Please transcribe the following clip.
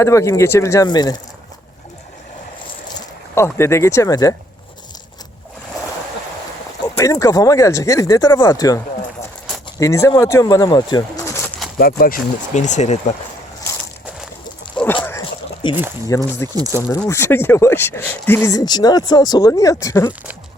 Hadi bakayım geçebileceğim beni. Ah dede geçemedi. O benim kafama gelecek Elif, ne tarafa atıyorsun? Denize mi atıyorsun, bana mı atıyorsun? Bak bak şimdi beni seyret bak. Elif yanımızdaki insanları vuracak yavaş. Denizin içine at, sağa sola niye atıyorsun?